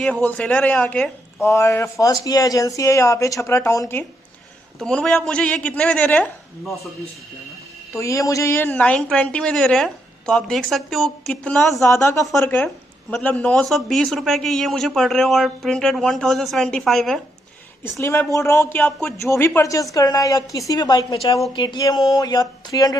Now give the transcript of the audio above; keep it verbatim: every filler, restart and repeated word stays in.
ये होलसेलर है यहाँ के और फर्स्ट ये एजेंसी है यहाँ पे छपरा टाउन की। तो मोनू भाई आप मुझे ये कितने में दे रहे हैं? नौ सौ बीस रुपये में। तो ये मुझे ये नाइन ट्वेंटी में दे रहे हैं। तो आप देख सकते हो कितना ज़्यादा का फ़र्क है, मतलब नौ सौ बीस रुपये के ये मुझे पड़ रहे हैं और printed one thousand seventy five है। इसलिए मैं बोल रहा हूँ कि आपको जो भी परचेज़ करना है या किसी भी बाइक में, चाहे वो के टी एम हो या थ्री हंड्रेड।